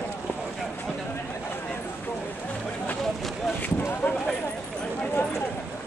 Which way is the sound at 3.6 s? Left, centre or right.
Left.